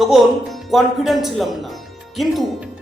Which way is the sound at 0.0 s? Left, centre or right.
Centre.